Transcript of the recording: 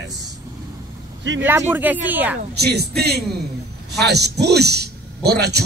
La burguesía. Chistín, Hashpush, borracho.